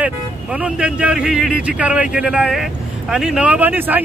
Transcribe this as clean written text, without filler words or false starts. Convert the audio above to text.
म्हणून त्यांच्यावर ही ईडीची कारवाई केलेला आहे. आणि नवाबांनी सांगितलं.